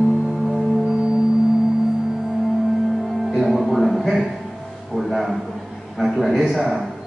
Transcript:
El amor por la mujer, por la naturaleza.